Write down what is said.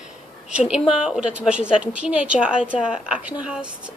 Schon immer oder zum Beispiel seit dem Teenageralter Akne hast.